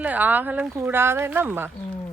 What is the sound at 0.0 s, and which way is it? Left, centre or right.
Speech, centre.